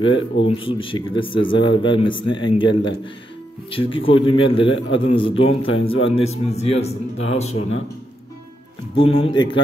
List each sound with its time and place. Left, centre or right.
0.1 s speech: left
8.9 s speech: left